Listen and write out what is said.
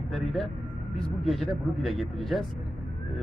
Biz bu gecede bunu dile getireceğiz.